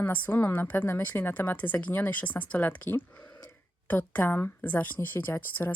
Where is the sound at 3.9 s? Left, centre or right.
Left.